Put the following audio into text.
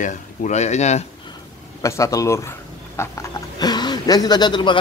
Ya, budayanya pesta telur. Ya, kita aja, terima kasih.